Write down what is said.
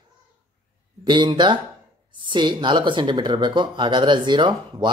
ಬಿಯಿಂದ C 4 centimetre ಇರಬೇಕು. ಹಾಗಾದರೆ 0.